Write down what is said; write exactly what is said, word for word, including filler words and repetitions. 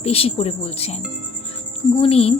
বেশি করে বলছেন। গুণিন।